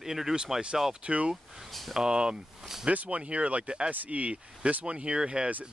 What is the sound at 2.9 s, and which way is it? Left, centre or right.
Speech, right.